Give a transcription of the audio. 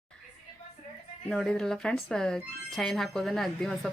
ನೋಡಿದ್ರಲ್ಲ friends, chain ಹಾಕೋದನ್ನು ಅಗದಿ ಒಂದು ಸ್ವಲ್ಪ.